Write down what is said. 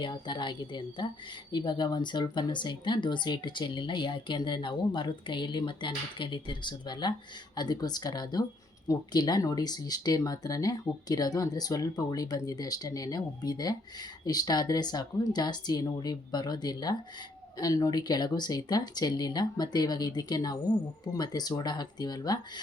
ಯಾವ ಥರ ಆಗಿದೆ ಅಂತ. ಇವಾಗ ಒಂದು ಸ್ವಲ್ಪನೂ ಸಹಿತ ದೋಸೆ ಹಿಟ್ಟು ಚೆಲ್ಲಿಲ್ಲ. ಯಾಕೆ ಅಂದರೆ ನಾವು ಮರದ ಕೈಯಲ್ಲಿ ಮತ್ತು ಅನ್ನದ ಕೈಯಲ್ಲಿ ತಿರುಗಿಸಿದ್ವಲ್ಲ, ಅದಕ್ಕೋಸ್ಕರ ಅದು ಉಕ್ಕಿಲ್ಲ. ನೋಡಿ, ಇಷ್ಟೇ ಮಾತ್ರನೇ ಉಕ್ಕಿರೋದು. ಅಂದರೆ ಸ್ವಲ್ಪ ಹುಳಿ ಬಂದಿದೆ ಅಷ್ಟೇ, ಉಬ್ಬಿದೆ. ಇಷ್ಟಾದರೆ ಸಾಕು, ಜಾಸ್ತಿ ಏನು ಹುಳಿ ಬರೋದಿಲ್ಲ. ನೋಡಿ, ಕೆಳಗೂ ಸಹಿತ ಚೆಲ್ಲಿಲ್ಲ. ಮತ್ತು ಇವಾಗ ಇದಕ್ಕೆ ನಾವು ಉಪ್ಪು ಮತ್ತು ಸೋಡಾ ಹಾಕ್ತೀವಲ್ವ.